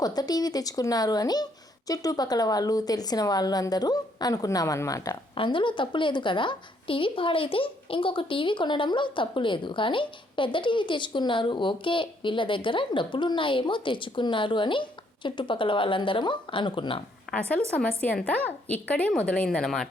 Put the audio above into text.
కొత్త టీవీ తెచ్చుకున్నారు అని చుట్టుపక్కల వాళ్ళు, తెలిసిన వాళ్ళు అందరూ అనుకున్నామన్నమాట. అందులో తప్పు లేదు కదా. టీవీ పాడైతే ఇంకొక టీవీ కొనడంలో తప్పు లేదు. కానీ పెద్ద టీవీ తెచ్చుకున్నారు, ఓకే, వీళ్ళ దగ్గర డబ్బులున్నాయేమో తెచ్చుకున్నారు అని చుట్టుపక్కల వాళ్ళందరము అనుకున్నాం. అసలు సమస్య అంతా ఇక్కడే మొదలైందనమాట.